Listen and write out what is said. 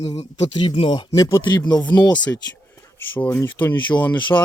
потрібно, не потрібно вносити, що ніхто нічого не шарить.